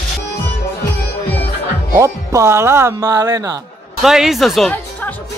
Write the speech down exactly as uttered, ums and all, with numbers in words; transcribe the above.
Opala, malena! Šta je izazov?